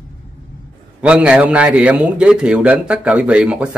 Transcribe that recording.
Vâng, ngày hôm nay thì em muốn giới thiệu đến tất cả quý vị một cái.